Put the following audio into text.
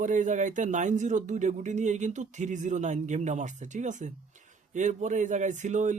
পরে এই জায়গাতে 9-0 দুইটা গুটি নিয়েই কিন্তু 3-0-9 গেমটা মারছে, ঠিক আছে। এরপরে এই জায়গায় ছিল।